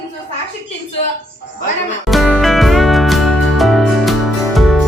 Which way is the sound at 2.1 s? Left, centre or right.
Centre.